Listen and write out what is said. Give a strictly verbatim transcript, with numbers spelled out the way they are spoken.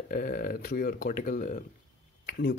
uh, through your cortical uh, nucleus.